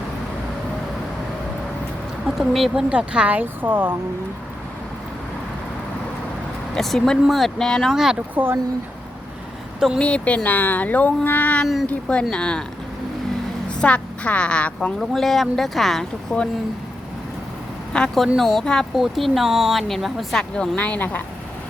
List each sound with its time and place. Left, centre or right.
2.2 s speech: centre
2.7 s speech: centre
6.7 s speech: centre
10.0 s speech: centre
11.6 s speech: centre
11.9 s speech: centre
13.7 s a woman's voice: centre
15.1 s speech: centre
17.9 s speech: centre
18.9 s speech: centre
20.6 s speech: centre